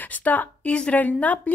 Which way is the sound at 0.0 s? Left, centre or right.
Left.